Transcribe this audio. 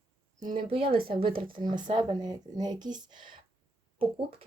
Не боялися витратити на себе, на якісь покупки.